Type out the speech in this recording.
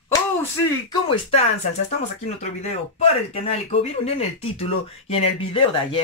Oh sí, ¿cómo están, salsa? Estamos aquí en otro video para el canal y como vieron en el título y en el video de ayer,